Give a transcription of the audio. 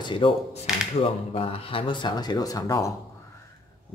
Chế độ sáng thường và hai mức sáng là chế độ sáng đỏ.